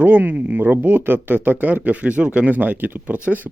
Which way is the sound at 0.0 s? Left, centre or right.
Right.